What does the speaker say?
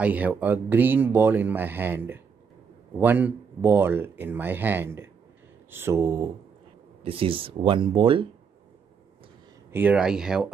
I have a green ball in my hand. One ball in my hand. So this is one ball. Here I have